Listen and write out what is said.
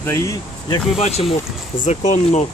ДАІ. Як ми бачимо, законно.